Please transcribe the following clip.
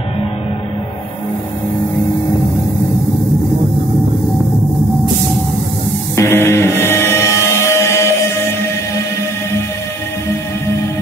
(no speech)